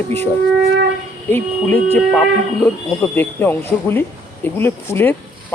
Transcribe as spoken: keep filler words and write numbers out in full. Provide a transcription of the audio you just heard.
বিষয়। এই ফুলের যে পাপড়িগুলোর মতো দেখতে অংশগুলি, এগুলো ফুলের।